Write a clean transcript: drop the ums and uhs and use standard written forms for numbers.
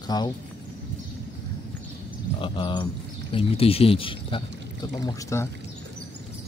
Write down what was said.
Local. Tem muita gente, tá? Só pra mostrar.